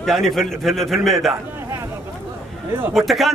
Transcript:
يعني في الميدان. والتكان.